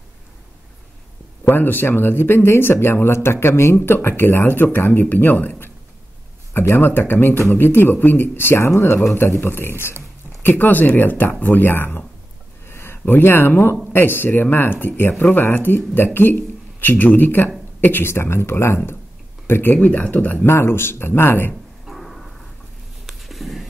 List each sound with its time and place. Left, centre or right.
1.5 s speech: left
20.4 s speech: left
21.8 s a sound: centre